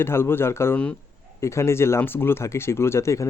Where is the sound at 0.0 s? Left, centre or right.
Left.